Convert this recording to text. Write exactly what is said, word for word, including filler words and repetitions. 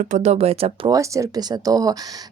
Подобається простір після того,